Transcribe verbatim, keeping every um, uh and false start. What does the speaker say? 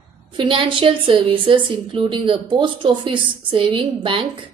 Financial services including a post office saving bank.